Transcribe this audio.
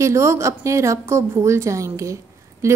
कि लोग अपने रब को भूल जाएंगे।